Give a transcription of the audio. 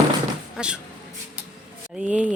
আসো। আর এই।